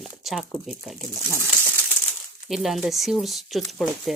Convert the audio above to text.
ಚಾಕು ಬೇಕಾಗಿಲ್ಲ ನಮಗೆ, ಇಲ್ಲಾಂದರೆ ಸೀವ್ಸ್ ಚುಚ್ಕೊಳ್ಳುತ್ತೆ.